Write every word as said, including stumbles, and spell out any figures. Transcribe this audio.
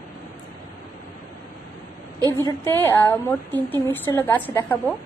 এই ভিডিওতে মোট তিনটি মিষ্টি আলু গাছ দেখাবো।